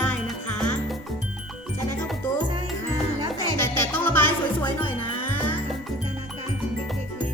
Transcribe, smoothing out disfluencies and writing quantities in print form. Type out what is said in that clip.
นะคะ ใช่ไหมคะคุณตุ๊ก ใช่ค่ะแล้วแต่ แต่ต้องระบายสวยๆหน่อยนะ ตามจินตนาการของเด็กๆเลย